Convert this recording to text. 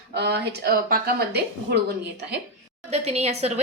पाकामध्ये घोळवून घेत आहे. पद्धतीने या सर्व.